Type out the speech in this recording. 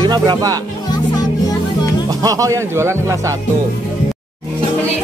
5 berapa? Oh, yang jualan kelas 1.